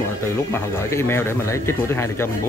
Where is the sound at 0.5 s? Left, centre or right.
Centre.